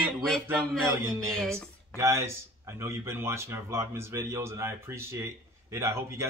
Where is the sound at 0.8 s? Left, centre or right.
Centre.